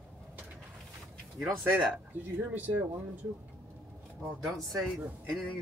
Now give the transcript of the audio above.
You don't say that. Did you hear me say I wanted them to? Well, don't say anything.